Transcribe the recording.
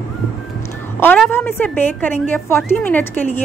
और अब हम इसे बेक करेंगे 40 मिनट के लिए।